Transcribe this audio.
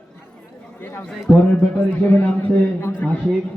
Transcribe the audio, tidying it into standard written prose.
পরের ব্যাটার হিসেবে নামছে আশিক।